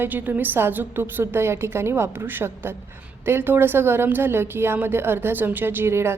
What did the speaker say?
तुम्ही साजूक तूपसुद्धा या ठिकाणी वापरू शकतात. तेल थोडंसं गरम झालं की यामध्ये अर्धा चमचा जिरे.